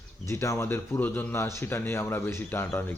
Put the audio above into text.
যেটা আমাদের প্রয়োজন না সেটা নিয়ে আমরা বেশি টানাটানি।